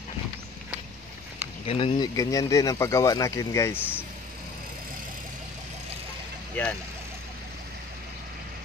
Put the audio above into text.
Ganyan din ang paggawa natin, guys. Yan.